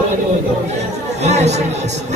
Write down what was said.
Lolo. Ayun, si.